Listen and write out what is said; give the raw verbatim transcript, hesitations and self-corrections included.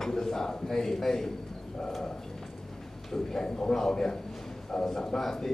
ยุทธศาสตร์ให้ให้ จุดแข็งของเราเนี่ย สามารถที่